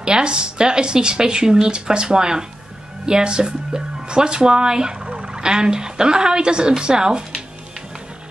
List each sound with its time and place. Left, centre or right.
0.0 s speech: right